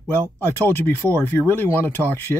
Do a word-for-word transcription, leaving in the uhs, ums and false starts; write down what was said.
Well, I've told you before, if you really want to talk shit,